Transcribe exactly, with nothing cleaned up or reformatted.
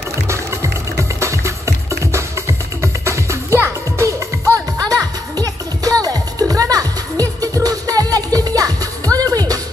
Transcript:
Я, ты, он, она, вместе целая страна, вместе дружная семья. Вот и мы.